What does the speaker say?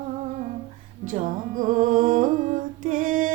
জগতে।